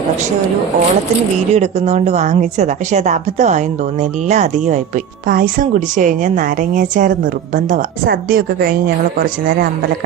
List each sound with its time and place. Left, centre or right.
1.5 s a woman's voice: right